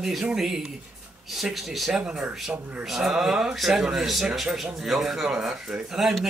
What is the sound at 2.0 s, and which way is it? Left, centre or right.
Speech, centre.